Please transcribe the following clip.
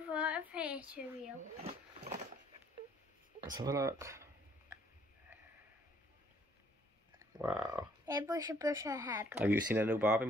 For a face reveal. Let's have a look. Wow. Maybe we should brush her hair. Have you seen a new Barbie?